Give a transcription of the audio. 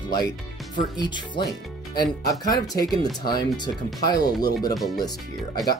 light for each flame. And I've kind of taken the time to compile a little bit of a list here. I got